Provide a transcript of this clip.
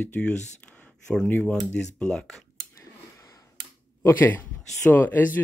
To use for new one this black. Okay, so as you